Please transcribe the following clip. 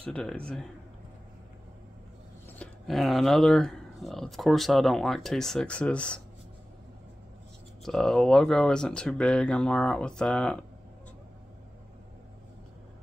Daisy. And another, of course I don't like T6s. The logo isn't too big, I'm alright with that.